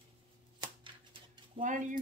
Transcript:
Why do you